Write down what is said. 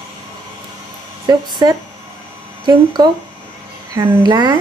Xúc xích, trứng cút, hành lá.